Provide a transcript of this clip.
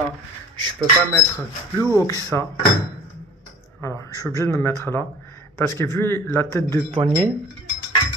Je peux pas mettre plus haut que ça. Voilà, je suis obligé de me mettre là. Parce que vu la tête de poignée,